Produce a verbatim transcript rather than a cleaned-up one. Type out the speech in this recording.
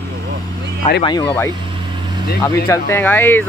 अरे भाई होगा भाई। अभी चलते हैं गाइस।